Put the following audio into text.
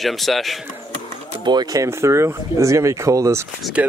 Gym sesh. The boy came through. This is gonna be cold as. Let's get